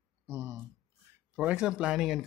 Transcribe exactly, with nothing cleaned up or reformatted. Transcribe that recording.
Mm. Production planning and